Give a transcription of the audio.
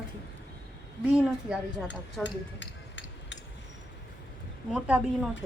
નથી, બી નથી આવી જતા જલ્દીથી, મોટા બી નથી.